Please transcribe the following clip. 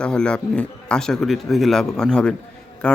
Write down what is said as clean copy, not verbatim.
তাহলে আপনি আশা করি এটা থেকে লাভবান হবেন। কারণ।